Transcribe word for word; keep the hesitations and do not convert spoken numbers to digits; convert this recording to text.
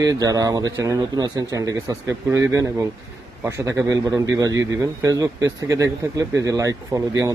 যারা আমাদের চ্যানেলে নতুন আছেন, চ্যানেলটিকে সাবস্ক্রাইব করে দিবেন এবং পাশে থাকা বেল বাটনটি বাজিয়ে দিবেন। ফেসবুক পেজ থেকে দেখে থাকলে পেজে লাইক, ফলো দিয়ে আমাদের।